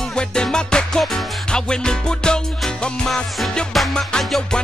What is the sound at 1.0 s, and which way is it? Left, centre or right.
Music, centre.